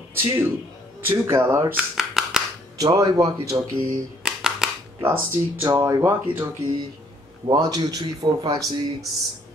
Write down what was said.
Two colors, toy walkie-talkie, plastic toy walkie-talkie, 1 2 3 4 5 6.